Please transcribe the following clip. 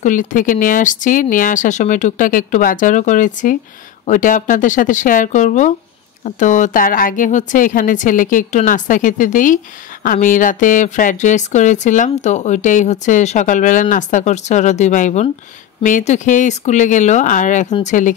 School থেকে নিয়ে আসছি। নিয়ে আসার সময় টুকটাক একটু বাজারও করেছি, ওইটা আপনাদের সাথে শেয়ার করব। তো তার আগে হচ্ছে এখানে ছেলেকে একটু নাস্তা খেতে দিই। আমি রাতে ফ্রাইড রাইস করেছিলাম, তো ওইটাই হচ্ছে সকালবেলা নাস্তা করছে ওরা দুই ভাই বোন। মেয়ে তো খেয়ে স্কুলে গেল, আর এখন ছেলেকে।